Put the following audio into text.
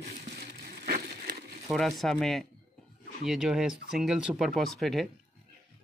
थोड़ा सा मैं ये जो है single super phosphate है।